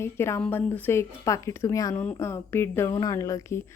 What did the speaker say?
की रामबंधूचं एक पाकिट तुम्ही आणून पीठ दळून आणलं की.